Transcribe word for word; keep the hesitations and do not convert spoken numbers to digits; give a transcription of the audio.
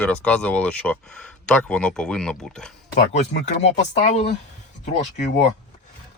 Розказували, що так воно повинно бути. Так, ось ми кермо поставили, трошки його.